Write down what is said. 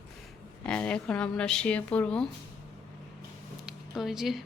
আর এখন আমরা শুয়ে পড়ব। ওই যে।